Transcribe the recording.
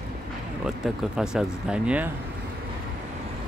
Вот такой фасад здания.